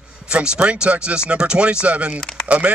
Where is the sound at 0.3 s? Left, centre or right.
Right.